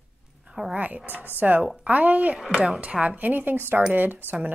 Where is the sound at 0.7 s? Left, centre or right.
Right.